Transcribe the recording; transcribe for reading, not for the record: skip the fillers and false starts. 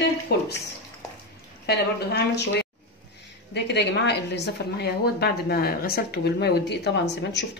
خلص. فأنا برضو هعمل شوية. ده كده يا جماعة الزفر معايا اهوت بعد ما غسلته بالمية والدقيق طبعا زي ما أنتم شفتوا.